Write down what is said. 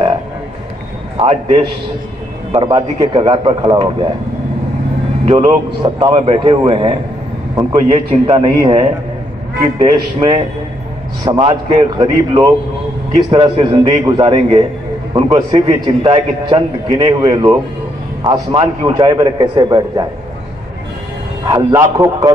आज देश बर्बादी के कगार पर खड़ा हो गया है। जो लोग सत्ता में बैठे हुए हैं उनको ये चिंता नहीं है कि देश में समाज के गरीब लोग किस तरह से ज़िंदगी गुजारेंगे। उनको सिर्फ ये चिंता है कि चंद गिने हुए लोग आसमान की ऊंचाई पर कैसे बैठ जाएं। लाखों।